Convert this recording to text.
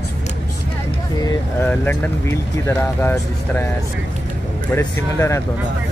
ये London wheel की तरह का जिस तरह है, बड़े सिमिलर हैं दोनों।